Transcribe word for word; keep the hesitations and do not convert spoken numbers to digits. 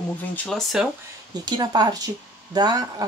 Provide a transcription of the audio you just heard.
Ventilação. E aqui na parte da